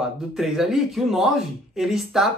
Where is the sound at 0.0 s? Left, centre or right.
Centre.